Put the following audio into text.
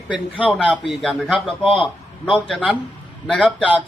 เป็นข้าวนาปีกันนะครับ แล้วก็นอกจากนั้นนะครับจาก